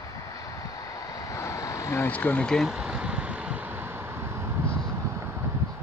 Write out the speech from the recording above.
Now it's gone again.